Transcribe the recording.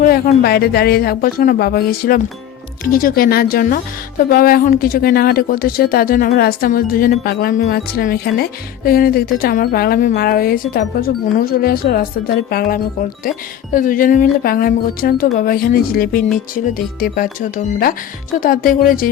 এখন বাইরে দাঁড়িয়ে থাকবো, কেন বাবা গেছিলো কিছু কেনার জন্য। তো বাবা এখন কিছু কেনাকাটি করতেছে, তার জন্য আমরা রাস্তার মধ্যে দুজনে পাগলামি মারছিলাম এখানে। তো এখানে দেখতে পাচ্ছি আমার পাগলামি মারা হয়ে গেছে। তারপর তো বোনও চলে আসলো রাস্তার ধারে পাগলামি করতে। তো দুজনে মিলে পাগলামি করছিলাম। তো বাবা এখানে জিলেপি নিচ্ছিল, দেখতে পাচ্ছ তোমরা। তো তাতে করে।